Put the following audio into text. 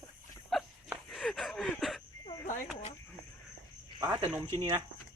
ไรหัว ป้าแต่นมชิ้นนี้นะ